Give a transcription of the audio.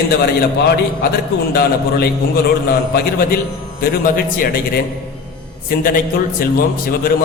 இந்த வரையில பாடி அதற்கு உண்டான பொருளை உங்களோடு நான் பகிர்வதில் பெருமகிழ்ச்சி அடைகிறேன். சிந்தனைக்குள் செல்வோம். சிவபெருமான்.